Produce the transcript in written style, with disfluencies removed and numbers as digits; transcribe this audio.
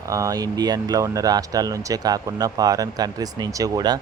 ఇండియన్లో ఉన్న రాష్ట్రాల నుంచే కాకుండా ఫారెన్ కంట్రీస్ నుంచి కూడా.